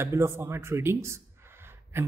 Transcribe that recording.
Tabular format readings and